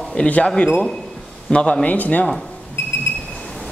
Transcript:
Ele já virou novamente, né, ó.